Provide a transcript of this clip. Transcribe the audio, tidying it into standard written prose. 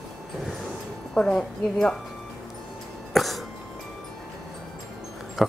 これ指輪。かっ